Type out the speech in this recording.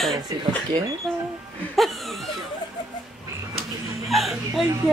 Pero si los quiere.